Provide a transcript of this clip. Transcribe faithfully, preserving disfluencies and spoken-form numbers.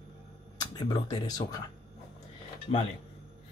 De brote de soja. Vale.